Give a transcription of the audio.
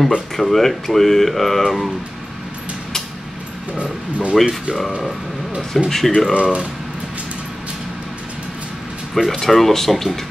Remember correctly, my wife got I think she got a towel or something to